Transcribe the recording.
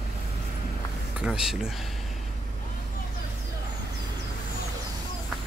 Красили.